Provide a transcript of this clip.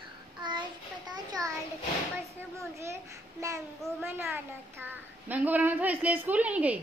आज पता chart paper से मुझे मैंगो बनाना था। मैंगो बनाना था इसलिए स्कूल नहीं गई।